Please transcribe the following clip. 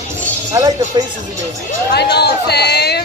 I like the faces he made. I know, same.